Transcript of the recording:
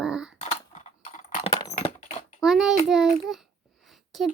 O neydi öyle? Kedi.